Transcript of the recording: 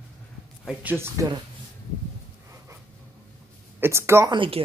I just gotta. It's gone again.